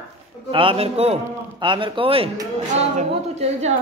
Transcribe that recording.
آ میرے کو، آ میرے کو اوئے۔ آہو، توں چل جا۔